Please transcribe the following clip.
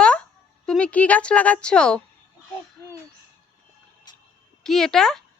তুমি কি গাছ লাগাচ্ছ? কি এটা?